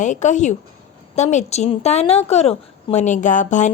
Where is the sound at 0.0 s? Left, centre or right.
Left.